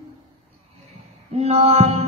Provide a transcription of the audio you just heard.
នាំ